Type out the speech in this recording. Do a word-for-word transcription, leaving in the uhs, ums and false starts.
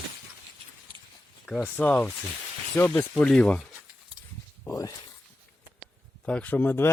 Красавці. Все без полива. Ой. Так що медведь.